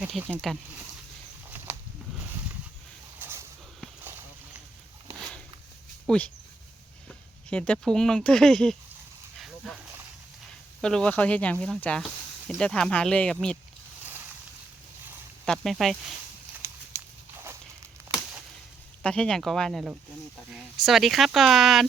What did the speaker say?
เฮ็ดหยังกัน อุ้ย เห็นแต่พุงน้องเตย บ่รู้ว่าเขาเฮ็ดหยังพี่น้องจ๋า เห็นแต่ถามหาเลื่อยกับมีด ตัดไม้ไผ่ ตัดเฮ็ดหยังก็ว่าเนี่ยลูก สวัสดีครับก่อน